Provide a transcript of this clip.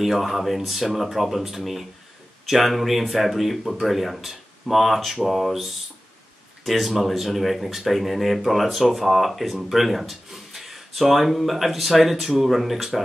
Are having similar problems to me. January and February were brilliant. March was dismal is the only way I can explain it, and April so far isn't brilliant. So I've decided to run an experiment.